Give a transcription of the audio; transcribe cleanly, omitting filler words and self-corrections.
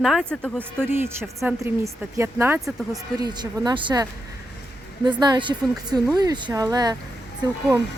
15 сторіччя в центрі міста, 15 сторіччя, вона ще не знаю, чи функціонуюча, але цілком.